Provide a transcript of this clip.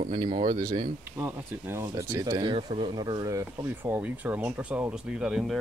Putting any more of this in? No, that's it now. I'll just leave that there for about another probably 4 weeks or a month or so. I'll just leave that in there.